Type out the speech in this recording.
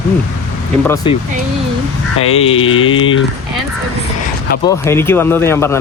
Impressive. അപ്പോൾ എനിക്ക് വന്നത് ഞാൻ പറഞ്ഞ.